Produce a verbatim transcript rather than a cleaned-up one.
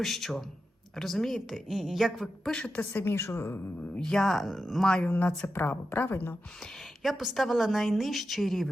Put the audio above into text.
Що? Розумієте? І як ви пишете самі, що я маю на це право, правильно? Я поставила найнижчий рівень.